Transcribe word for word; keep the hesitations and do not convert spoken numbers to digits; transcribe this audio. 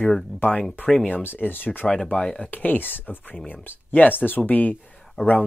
You're buying premiums is to try to buy a case of premiums. Yes, this will be around.